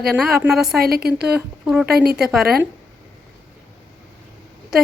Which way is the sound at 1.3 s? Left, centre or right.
Centre.